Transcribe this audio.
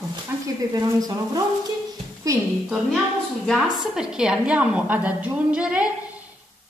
Anche i peperoni sono pronti, quindi torniamo sul gas perché andiamo ad aggiungere